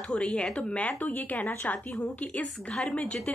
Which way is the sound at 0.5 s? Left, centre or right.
Left.